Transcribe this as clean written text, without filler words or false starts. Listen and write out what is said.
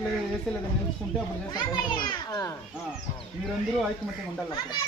వేసేలేదని నిలుచుకుంటే అప్పుడు చేస్తారు భయపడవాలి. మీరందరూ ఐకమత్యంగా ఉండాలి అప్పుడు.